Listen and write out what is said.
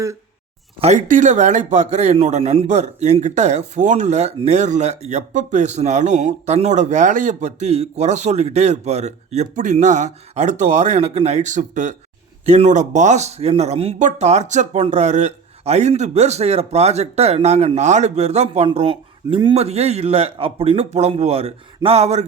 ஐடியில் வேலை பார்க்குற என்னோட நண்பர் என்கிட்ட ஃபோனில் நேரில் எப்போ பேசினாலும் தன்னோட வேலையை பற்றி குறை சொல்லிக்கிட்டே இருப்பார். எப்படின்னா, அடுத்த வாரம் எனக்கு நைட் ஷிஃப்ட்டு, என்னோட பாஸ் என்னை ரொம்ப டார்ச்சர் பண்ணுறாரு, 5 பேர் செய்கிற ப்ராஜெக்டை நாங்கள் 4 பேர் தான் பண்ணுறோம், நிம்மதியே இல்லை அப்படின்னு புலம்புவார். நான் அவர்.